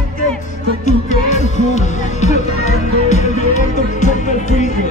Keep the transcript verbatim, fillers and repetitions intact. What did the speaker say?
Con tu perfume, flotando en el viento, yo me fui.